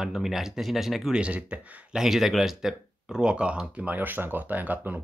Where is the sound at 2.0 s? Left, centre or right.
Centre; by 3.9 s right.